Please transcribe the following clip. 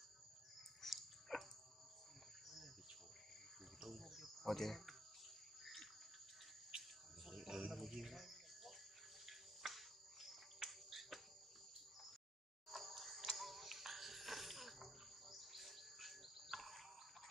អូទេ។